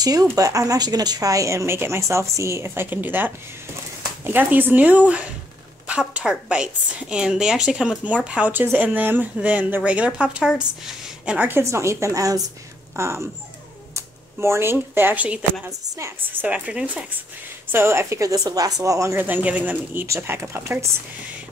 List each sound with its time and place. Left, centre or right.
0.0 s speech: right; by 5.3 s centre
5.9 s a sound: centre
6.2 s a woman's voice: centre
11.3 s speech: right
11.6 s speech: right
12.9 s speech: right
15.1 s a woman's voice: centre
17.6 s speech: right
19.1 s speech: right
20.2 s speech: right